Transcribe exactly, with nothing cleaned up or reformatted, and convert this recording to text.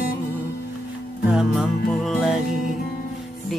Tak mampu lagi.